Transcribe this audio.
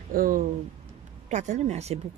Toată lumea se bucură.